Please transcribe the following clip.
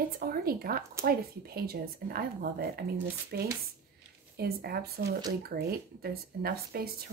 It's already got quite a few pages and I love it. I mean, the space is absolutely great. There's enough space to